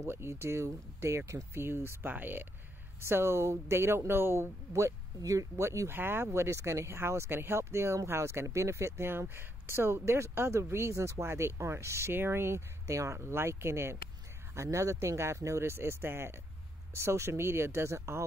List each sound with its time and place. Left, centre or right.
0.0 s speech: right